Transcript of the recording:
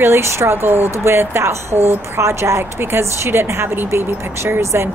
Really struggled with that whole project because she didn't have any baby pictures, and